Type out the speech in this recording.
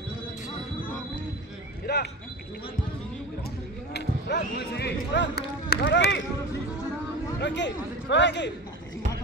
Mira. Frankie. Frankie. Frankie.